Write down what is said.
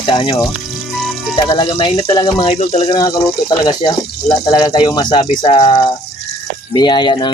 Kita nyo, oh. Kita talaga, mainit talaga mga idol, talaga nakakaluto talaga siya. Wala talaga kayong masabi sa biyaya ng